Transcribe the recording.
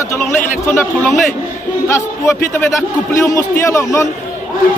Jolongle election ta thurlongle. Tas puvoiphit tame dak Kopili homosti along non